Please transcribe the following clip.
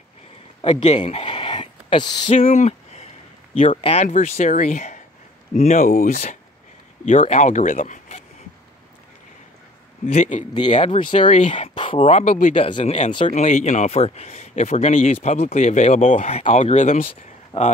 Again, assume your adversary knows your algorithm. The adversary probably does, and certainly, you know, if we're going to use publicly available algorithms,